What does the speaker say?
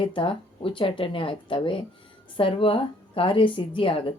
ಪ್ರೇತ ಉಚ್ಚಾಟನೆ ಆಗ್ತವೆ, ಸರ್ವ ಕಾರ್ಯಸಿದ್ಧಿ ಆಗುತ್ತೆ.